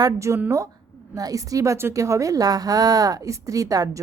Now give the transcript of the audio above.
জন্য স্ত্রীবাচকে হবে লাহা, স্ত্রী তার জন্য।